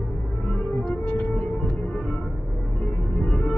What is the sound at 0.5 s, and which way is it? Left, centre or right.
Music, centre.